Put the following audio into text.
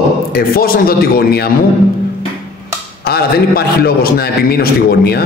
Εφόσον δω τη γωνία μου, άρα δεν υπάρχει λόγος να επιμείνω στη γωνία.